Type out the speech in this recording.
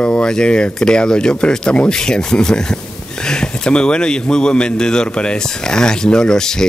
Haya creado yo, pero está muy bien. Está muy bueno y es muy buen vendedor para eso. Ah, no lo sé.